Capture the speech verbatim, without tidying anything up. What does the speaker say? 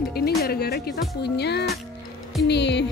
Ini gara-gara kita punya ini.